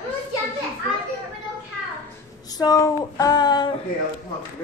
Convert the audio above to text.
So, Okay, Ellie, come on.